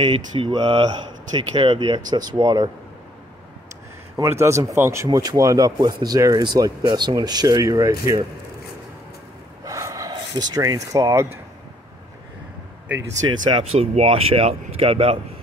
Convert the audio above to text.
To take care of the excess water. And when it doesn't function, what you wind up with is areas like this. I'm going to show you right here. This drain's clogged. And you can see it's absolute washout. It's got about